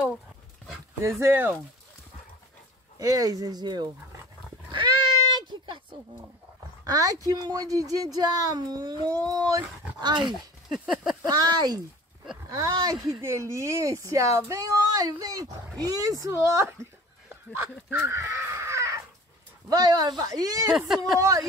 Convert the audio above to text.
Zezeu. Ei, Zezeu. Ai, que cachorrão. Ai, que mordidinha de amor. Ai, ai, ai, que delícia. Vem, olha, vem. Isso, olha. Vai, olha, vai. Isso, olha.